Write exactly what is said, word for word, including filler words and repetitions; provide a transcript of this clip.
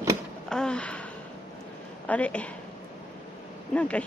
ああ、あれ、なんか。